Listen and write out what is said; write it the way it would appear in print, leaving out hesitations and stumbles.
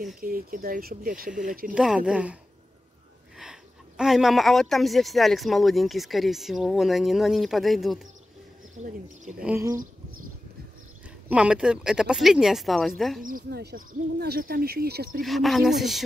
Я ей кидаю, чтобы легче было через Да. Ай, мама, а вот там Зевс и Алекс молоденькие, скорее всего. Вон они, но они не подойдут. Половинки кидаю. Угу. Мам, это последняя осталась, да? Я не знаю, сейчас. Ну, у нас же там еще есть, сейчас прибьем. А, у нас еще.